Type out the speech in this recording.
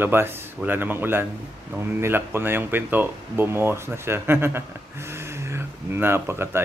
Labas, wala namang ulan. Nung nilock ko na yung pinto, bumuhos na siya. Napaka.